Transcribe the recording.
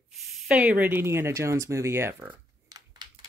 Favorite Indiana Jones movie ever.